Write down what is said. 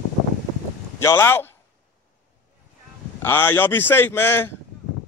Y'all out? All right, y'all be safe, man.